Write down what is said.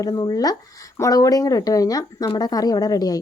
ഒരു നുള്ള മുളക് പൊടിയും കൂടെ ഇട്ട് കഴിഞ്ഞാൽ നമ്മുടെ കറി അവിടെ റെഡിയായി.